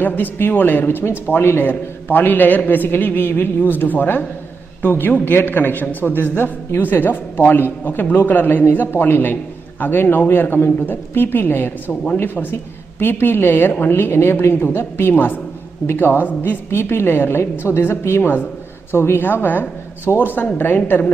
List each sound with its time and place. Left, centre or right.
0.0 s a man's voice: left